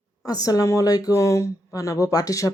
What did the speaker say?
আসসালামু আলাইকুম। বানাবো পাটিসাপটা।